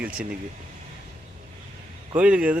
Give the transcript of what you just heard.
நிகழ்ச்சி இன்னைக்கு. கோயிலுக்கு.